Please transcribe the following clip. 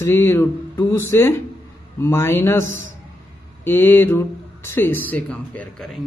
3√2 से माइनस ए √3 से कंपेयर करेंगे।